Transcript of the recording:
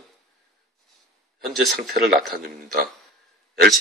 현재 상태를 나타냅니다.